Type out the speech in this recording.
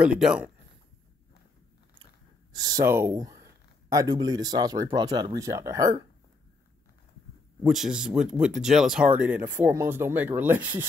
Really don't. So I do believe that Soncerae probably tried to reach out to her, which is with the jealous hearted and the 4 months don't make a relationship.